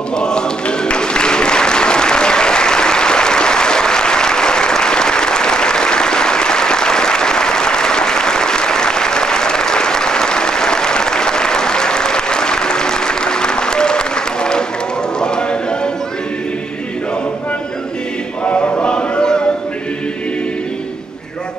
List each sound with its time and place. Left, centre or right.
0.2 s applause: left
15.1 s run: centre
18.4 s a sound: left